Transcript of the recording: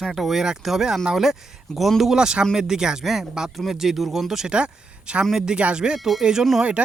একটা ওয়ে রাখতে হবে, আর না হলে গন্ধগুলো সামনের দিকে আসবে। হ্যাঁ, বাথরুমের যে দুর্গন্ধ সেটা সামনের দিকে আসবে। তো এই জন্য এটা।